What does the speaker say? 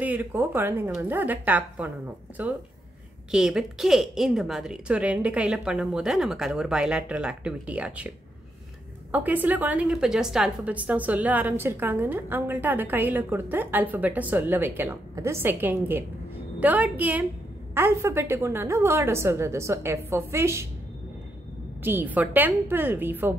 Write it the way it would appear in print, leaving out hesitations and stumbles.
இருக்கோ குழந்தைங்க வந்து அதை டேப் பண்ணணும். So K with K இந்த மாதிரி. ஸோ ரெண்டு கையில் பண்ணும் போது நமக்கு அது ஒரு பைலாட்ரல் ஆக்டிவிட்டி ஆச்சு. ஓகே, சில குழந்தைங்க இப்போ ஜஸ்ட் ஆல்ஃபபெட்ஸ் தான் சொல்ல ஆரம்பிச்சிருக்காங்கன்னு அவங்கள்ட்ட அதை கையில் கொடுத்து ஆல்ஃபபெட்டை சொல்ல வைக்கலாம். அது second game. Third game ஆல்ஃபபெட்டுக்கு உண்டான வேர்டை சொல்கிறது. So F for fish, T for temple, V for